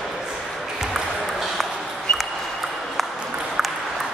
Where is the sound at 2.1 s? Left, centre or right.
Left.